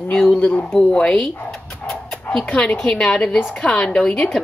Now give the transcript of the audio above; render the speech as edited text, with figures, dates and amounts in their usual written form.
New little boy. He kind of came out of his condo. He did come